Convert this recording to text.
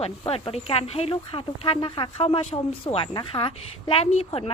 วนเปิดบริการให้ลูกค้าทุกท่านนะคะ เข้ามาชมสวนนะคะ และมีผล